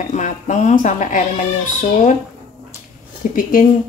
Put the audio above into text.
Mateng sampai air menyusut, dibikin.